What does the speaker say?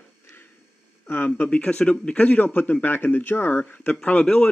But because you don't put them back in the jar, the probability